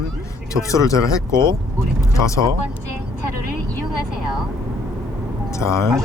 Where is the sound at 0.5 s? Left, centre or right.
Left.